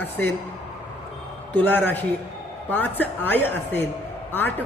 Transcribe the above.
असेल. तुला राशी 5 आय असेल, 8.